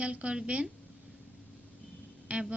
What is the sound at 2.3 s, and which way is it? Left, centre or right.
Music, right.